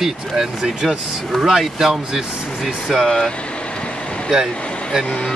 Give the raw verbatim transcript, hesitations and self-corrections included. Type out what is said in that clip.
And they just write down this this uh, yeah and.